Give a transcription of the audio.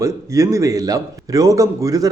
എന്നിവയെല്ലാം രോഗം ഗുരുതര.